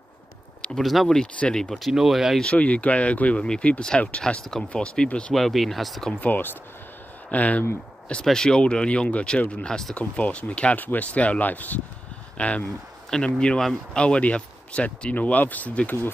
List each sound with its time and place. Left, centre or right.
0.7 s speech: centre
1.8 s speech: centre
2.4 s speech: left
5.3 s speech: centre
6.2 s speech: left
8.1 s speech: centre